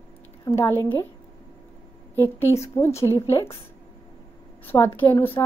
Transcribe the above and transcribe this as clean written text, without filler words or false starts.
हम डालेंगे 1 teaspoon chilli flakes, स्वाद के अनुसार।